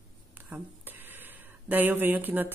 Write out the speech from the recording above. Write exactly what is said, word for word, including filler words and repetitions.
tá? Daí, eu venho aqui na